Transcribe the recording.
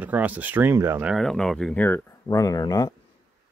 Across the stream down there. I don't know if you can hear it running or not.